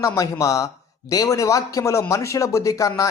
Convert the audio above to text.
మహిమ దేవుని వాక్యములో మనుషుల బుద్ధి కన్నా.